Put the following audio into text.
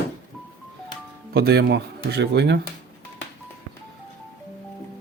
Подаємо живлення.